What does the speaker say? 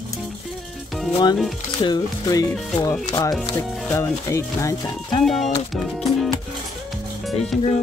1, 2, 3, 4, 5, 6, 7, 8, 9, 10. $10 for bikini. Asian girl.